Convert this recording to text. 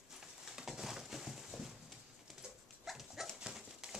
(no speech)